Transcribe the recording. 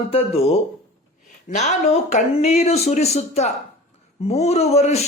ನಾನು ಕಣ್ಣೀರು ಸುರಿಸುತ್ತಾ 3 ವರ್ಷ.